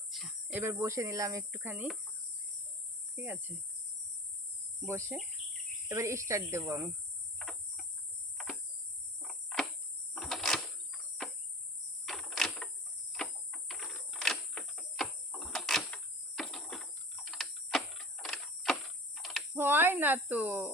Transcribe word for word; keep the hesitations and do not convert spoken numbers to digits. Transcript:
আচ্ছা, এবার বসে নিলাম একটুখানি, ঠিক আছে, বসে এবার স্টার্ট দেবো আমি। হয় না তো।